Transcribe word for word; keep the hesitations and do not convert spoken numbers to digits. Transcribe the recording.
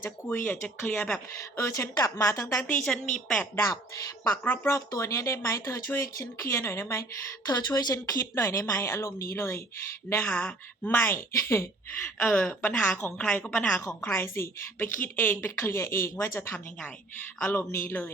จะคุยอยากจะเคลียร์แบบ เออ ฉันกลับมาทั้งๆที่ฉันมีแปดดาบปักรอบๆตัวเนี้ยได้ไหมเธอช่วยฉันเคลียร์หน่อยได้ไหมเธอช่วยฉันคิดหน่อยได้ไหมอารมณ์นี้เลยนะคะ ไม่ เออปัญหาของใครก็ปัญหาของใครสิ ไปคิดเองไปเคลียร์เองว่าจะทำยังไง อารมณ์นี้เลย